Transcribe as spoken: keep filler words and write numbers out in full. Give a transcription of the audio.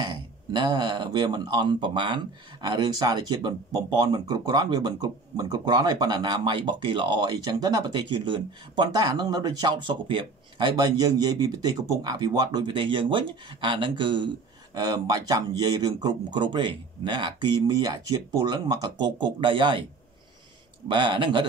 ណា វាមិនអន់ប្រមាណអារឿងសារជាតិបំប៉នមិនគ្រប់គ្រាន់ វាមិនគ្រប់មិនគ្រប់គ្រាន់ហើយ ប៉ុន្តែអនាម័យរបស់គេល្អអីចឹងទៅណា ប្រទេសជឿនលឿន ប៉ុន្តែអានឹងនៅដូចចោតសុខភាព។ ហើយបើយើងនិយាយពីប្រទេសកំពុងអភិវឌ្ឍដូចប្រទេសយើងវិញ អាហ្នឹងគឺមិនបាច់ចាំនិយាយរឿងគ្រប់មិនគ្រប់ទេណា អាគីមីអាជាតិពុលហ្នឹងមកកកគោកដីហើយ បាទ ហ្នឹងរត់។